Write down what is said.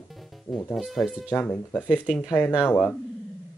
Oh, that was close to jamming, but 15k an hour.